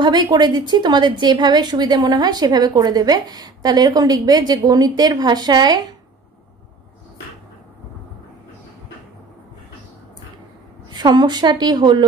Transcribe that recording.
দুভাবেই করে দিচ্ছি, তোমাদের যেভাবে সুবিধে মনে হয় সেভাবে করে দেবে। তাহলে এরকম লিখবে যে গণিতের ভাষায় সমস্যাটি হলো।